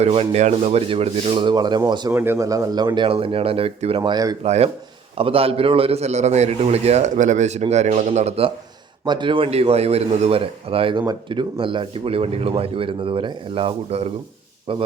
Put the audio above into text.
ഒരു വണ്ടിയാണ് ഇന്ന് പരിചയപ്പെടുത്തിയിട്ടുള്ളത്. വളരെ മോശം വണ്ടിയൊന്നുമല്ല, നല്ല വണ്ടിയാണെന്ന് തന്നെയാണ് എന്റെ വ്യക്തിപരമായ അഭിപ്രായം. അപ്പോൾ താല്പര്യമുള്ളവർ സെല്ലറെ നേരിട്ട് വിളിക്കുക, വിലപേശലും കാര്യങ്ങളൊക്കെ നടത്തുക. മറ്റൊരു വണ്ടിയുമായി വരുന്നത് വരെ, അതായത് മറ്റൊരു നല്ല അടിപൊളി വണ്ടികളുമായിട്ട് വരുന്നത് വരെ എല്ലാ കൂട്ടുകാർക്കും.